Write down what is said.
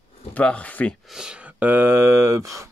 Parfait.